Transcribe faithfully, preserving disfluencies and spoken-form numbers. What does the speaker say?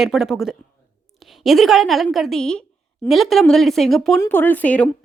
ஏற்பட போகுது. எதிர்கால நலன் கருதி நிலத்துல முதலீடு செய்வீங்க. பொன் பொருள் சேரும்.